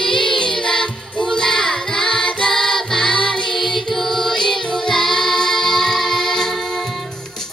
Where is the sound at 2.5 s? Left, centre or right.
Centre.